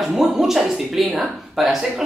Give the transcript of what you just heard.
Mucha disciplina para ser